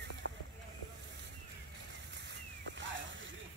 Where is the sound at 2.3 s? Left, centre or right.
Right.